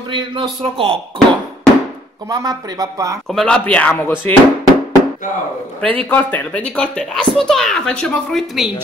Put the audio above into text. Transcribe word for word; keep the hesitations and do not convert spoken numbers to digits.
Aprire il nostro cocco. Come apri, papà? Come lo apriamo così? Prendi il coltello, prendi il coltello. Aspetta, facciamo Fruit Ninja.